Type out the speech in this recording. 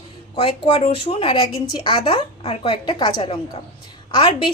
কয়েক কোয়া রসুন আর 1 ইঞ্চি আদা আর কয়েকটা কাঁচা লঙ্কা। আর বেশি।